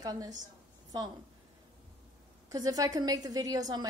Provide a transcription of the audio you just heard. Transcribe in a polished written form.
On this phone. Because if I could make the videos on my